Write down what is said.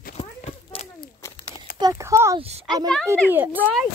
Why do you have a phone on you? Because I'm an idiot. Right.